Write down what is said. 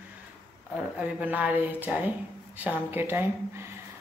और अभी बना रहे हैं चाय शाम के टाइम।